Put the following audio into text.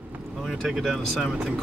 I'm going to take it down to Simonton.